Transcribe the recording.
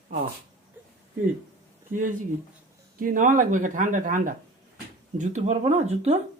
আহ কি কি হয়েছে? কি কি নেওয়া লাগবে? ঠান্ডা ঠান্ডা। জুতো পরবো না? জুতো।